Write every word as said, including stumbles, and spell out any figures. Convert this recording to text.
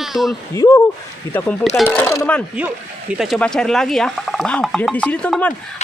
Mantul. Yuk, kita kumpulkan teman-teman. Yuk, kita coba cari lagi ya. Wow, lihat di sini teman-teman.